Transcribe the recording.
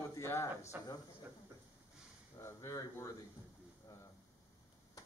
With the eyes, you know? Very worthy.